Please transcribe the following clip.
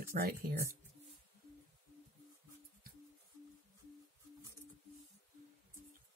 Right here.